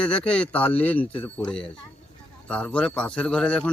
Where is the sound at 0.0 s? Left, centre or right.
Centre.